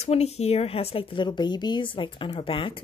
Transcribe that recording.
This one here has like the little babies like on her back.